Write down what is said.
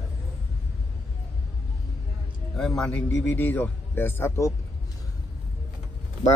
Đây, màn hình DVD rồi, để start top.